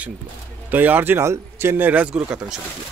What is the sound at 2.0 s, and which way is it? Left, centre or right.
Speech, centre.